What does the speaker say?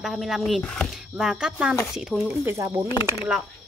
35.000. Và cát tan đặc trị thối nhũn với giá 4.000 cho một lọ.